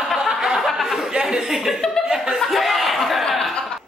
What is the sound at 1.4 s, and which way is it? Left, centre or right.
Speech, centre.